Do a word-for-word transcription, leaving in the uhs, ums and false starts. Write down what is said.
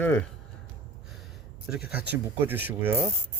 이렇게 같이 묶어 주시고요.